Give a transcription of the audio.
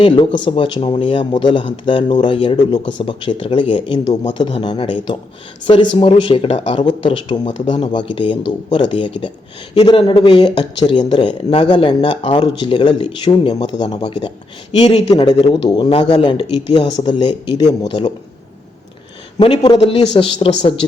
ಲೋಕಸಭಾ ಚುನಾವಣೆಯ ಮೊದಲ ಹಂತದ 102 ಲೋಕಸಭಾ ಕ್ಷೇತ್ರಗಳಿಗೆ ಇಂದು ಮತದಾನ ನಡೆಯಿತು. ಸರಿಸುಮಾರು 60%ರಷ್ಟು ಮತದಾನವಾಗಿದೆ ಎಂದು ವರದಿಯಾಗಿದೆ. ಇದರ ನಡುವೆಯೇ ಅಚ್ಚರಿ ಎಂದರೆ ನಾಗಾಲ್ಯಾಂಡ್ನ ಆರು ಜಿಲ್ಲೆಗಳಲ್ಲಿ ಶೂನ್ಯ ಮತದಾನವಾಗಿದೆ. ಈ ರೀತಿ ನಡೆದಿರುವುದು ನಾಗಾಲ್ಯಾಂಡ್ ಇತಿಹಾಸದಲ್ಲೇ ಇದೇ ಮೊದಲು. ಮಣಿಪುರದಲ್ಲಿ ಶಸ್ತ್ರಸಜ್ಜಿತ.